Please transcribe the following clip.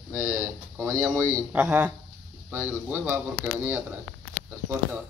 Como venía muy Ajá. Despacio el bus, va, porque venía transporte, va.